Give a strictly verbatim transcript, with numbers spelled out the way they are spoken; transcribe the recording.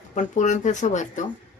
आपण पुरण कसं भरतो.